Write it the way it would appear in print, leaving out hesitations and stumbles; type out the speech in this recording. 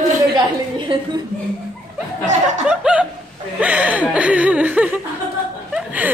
Galing yan.